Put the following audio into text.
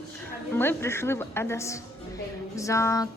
Ми прийшли в Едес за.